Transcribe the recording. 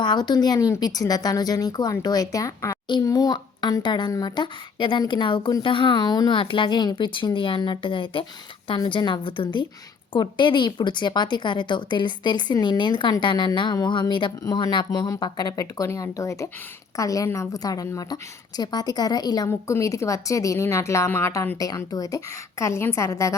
వాగుతుంది అని వినిపించిందా తనుజ నీకు అంటూ అయితే ఇమ్ము అంటాడనమాట. ఇక దానికి నవ్వుకుంటా అవును అట్లాగే వినిపించింది అన్నట్టుగా అయితే తనుజ నవ్వుతుంది. కొట్టేది ఇప్పుడు చపాతీ కర్రతో, తెలిసి తెలిసి నిన్నెందుకు అంటానన్నా మొహం మీద మొహం నా మొహం పక్కన పెట్టుకొని అంటూ అయితే కళ్యాణ్ నవ్వుతాడనమాట. చపాతీ కర్ర ఇలా ముక్కు మీదకి వచ్చేది నేను అట్లా మాట అంటే అంటూ అయితే కళ్యాణ్ సరదాగా.